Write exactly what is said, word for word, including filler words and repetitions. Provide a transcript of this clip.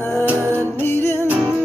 Needing.